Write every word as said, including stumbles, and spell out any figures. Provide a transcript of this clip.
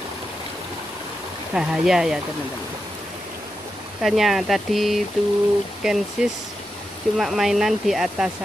Bahaya ya teman-teman. Makanya tadi itu Kensis cuma mainan di atas.